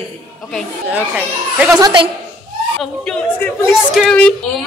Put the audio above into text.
Okay. Okay. Here goes nothing. Oh no, it's gonna be really scary. Oh.